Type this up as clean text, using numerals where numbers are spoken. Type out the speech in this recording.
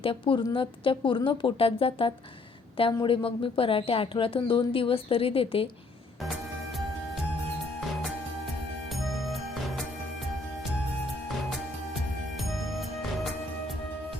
त्या पूर्णच्या पूर्ण पोटात जातात. त्यामुळे मग मी पराठे आठवड्यातून 2 दिवस तरी देते.